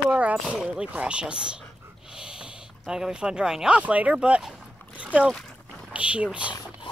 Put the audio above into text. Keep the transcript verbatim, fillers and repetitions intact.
Are absolutely precious. Not gonna be fun drying you off later, but still cute.